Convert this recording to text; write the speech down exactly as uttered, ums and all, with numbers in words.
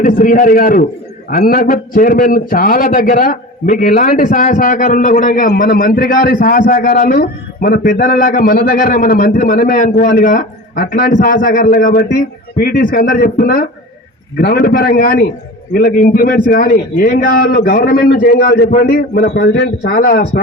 శ్రీహరి గారు అన్నకు చైర్మన్ చాలా దగ్గర. మీకు ఎలాంటి సహాయ సహకారం ఉన్నా కూడా మన మంత్రి గారి సహాయ సహకారాలు మన పెద్దలలాగా మన దగ్గరనే మన మంత్రి మనమే అనుకోవాలిగా, అట్లాంటి సహాయ సహకారాలు. కాబట్టి పీటీస్కి అందరు చెప్తున్నా, గ్రౌండ్ పరంగా కానీ వీళ్ళకి ఇంప్లిమెంట్స్ కానీ ఏం కావాలో గవర్నమెంట్ నుంచి ఏం కావాలో చెప్పండి. మన ప్రెసిడెంట్ చాలా.